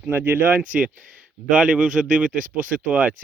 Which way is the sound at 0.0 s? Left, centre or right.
Right.